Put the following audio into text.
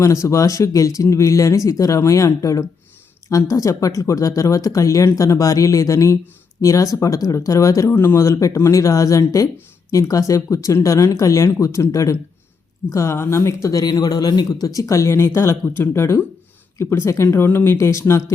మన సుభాష్ గెలిచింది వీళ్ళే అని సీతారామయ్య అంటాడు. అంతా చప్పట్లు కొడతారు. తర్వాత కళ్యాణ్ తన భార్య లేదని నిరాశ పడతాడు. తర్వాత రౌండ్ మొదలు పెట్టమని రాజు అంటే నేను కాసేపు కూర్చుంటానని కళ్యాణ్ కూర్చుంటాడు. ఇంకా అనామికతో జరిగిన గొడవలన్నీ గుర్తొచ్చి కళ్యాణ్ అయితే అలా కూర్చుంటాడు. ఇప్పుడు సెకండ్ రౌండ్ మీ టేస్ట్ నాకు.